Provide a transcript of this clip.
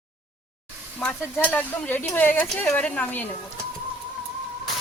মাছের ঝাল একদম রেডি হয়ে গেছে, এবারে নামিয়ে নেব।